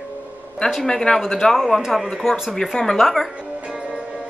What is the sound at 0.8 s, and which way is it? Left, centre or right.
Speech, centre.